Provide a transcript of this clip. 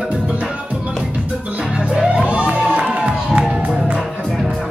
Nothing but love for my niggas.